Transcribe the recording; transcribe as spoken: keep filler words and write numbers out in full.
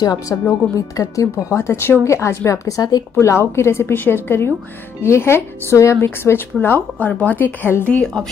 आप सब लोग उम्मीद करती हूँ बहुत अच्छे होंगे। आज मैं आपके साथ एक पुलाव की रेसिपी शेयर कर रही हूँ। ये है सोया मिक्स वेज पुलाव और बहुत ही एक हेल्दी ऑप्शन।